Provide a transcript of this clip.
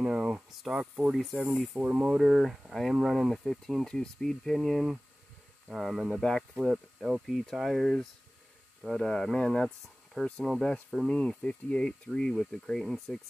You know, stock 4074 motor. I am running the 15-2 speed pinion and the BAKFlip LP tires. But man, that's personal best for me, 58.3 with the Kraton 6